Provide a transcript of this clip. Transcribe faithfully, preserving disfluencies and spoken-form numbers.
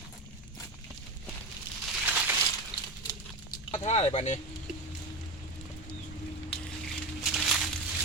ท้ายบัดนี้